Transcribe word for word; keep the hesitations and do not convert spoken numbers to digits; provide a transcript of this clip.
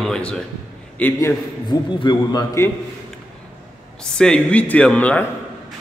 Moins un. Eh bien, vous pouvez remarquer, ces huit termes-là.